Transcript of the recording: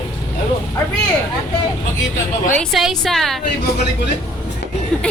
Arby! Makita pa ba? O, isa-isa. Ay, babalik ulit.